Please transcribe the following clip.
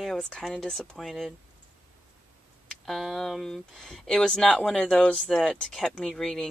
I was kind of disappointed. It was not one of those that kept me reading.